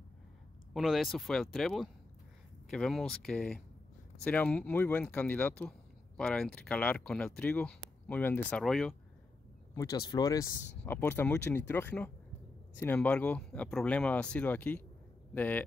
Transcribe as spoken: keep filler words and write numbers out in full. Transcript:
Uno de esos fue el trébol, que vemos que sería un muy buen candidato para intercalar con el trigo. Muy buen desarrollo, muchas flores, aporta mucho nitrógeno. Sin embargo, el problema ha sido aquí de